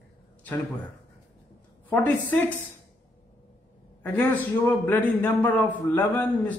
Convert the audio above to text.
చనిపోయారు. 46 against your bloody number of 11.